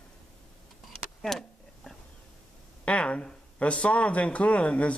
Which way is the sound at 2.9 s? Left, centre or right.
Left.